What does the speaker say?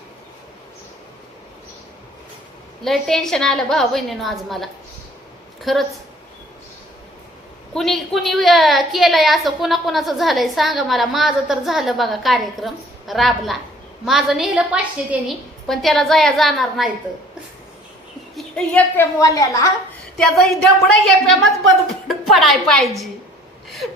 लय टेन्शन आलं भाऊ बहिणीनो आज मला खरंच. कुणी कुणी केलंय असं, कुणा कुणाचं झालंय सांगा मला. माझं तर झालं बघा, कार्यक्रम राबला. माझं नेलं 500 त्यांनी, पण त्याला जाया जाणार नाही तर FM वाल्याला त्याचं डबडं FMच बंद पडाय पाहिजे.